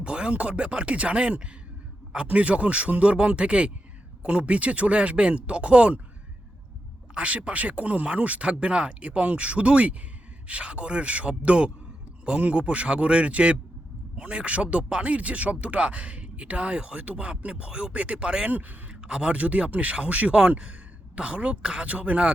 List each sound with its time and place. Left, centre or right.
0.0 s speech: right
7.1 s speech: right
18.4 s speech: right
18.9 s a woman's voice: right